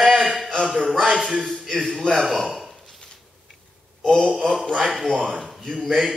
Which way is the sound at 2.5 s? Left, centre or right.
Centre.